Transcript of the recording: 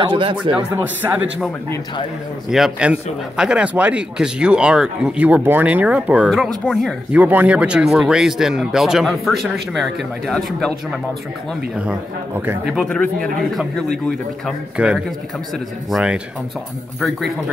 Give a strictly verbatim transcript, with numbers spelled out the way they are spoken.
Of that city. That was the most savage moment the entire. You know, was Yep, and I got to ask, why do you? Because you are you were born in Europe, or No, I was born here. You were born here, but you were raised in Belgium? I'm, I'm a first generation American. My dad's from Belgium. My mom's from Colombia. Uh-huh. Okay. They both did everything they had to do to come here legally, to become Good. Americans, become citizens. Right. Um. So I'm, I'm very grateful. I'm very